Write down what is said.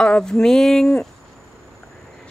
Of me.